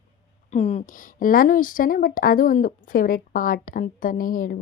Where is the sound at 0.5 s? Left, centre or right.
Left.